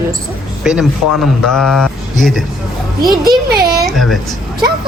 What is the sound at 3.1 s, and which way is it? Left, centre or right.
Speech, centre.